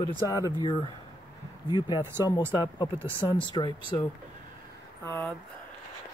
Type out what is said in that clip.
But it's out of your view path. It's almost up at the sun stripe. So.